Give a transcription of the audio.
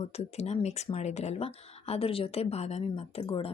ಉತ್ತುತ್ತಿನ mix ಮಾಡಿದ್ರಲ್ವ, ಅದ್ರ ಜೊತೆ ಬಾದಾಮಿ ಮತ್ತು ಗೋಡಂಬಿ.